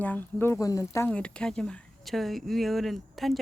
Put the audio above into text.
그냥 놀고 있는 땅 이렇게 하지만 저 위에 어른 탄.